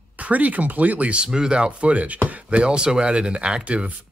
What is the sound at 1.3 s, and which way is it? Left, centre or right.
Speech, right.